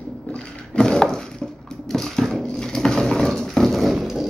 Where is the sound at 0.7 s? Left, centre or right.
Centre.